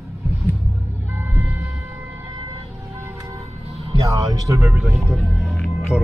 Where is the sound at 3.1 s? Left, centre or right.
Right.